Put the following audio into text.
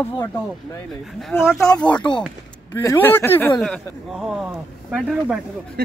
Photo. नहीं, नहीं। What a photo. Beautiful. बैठे रहो, बैठे रहो।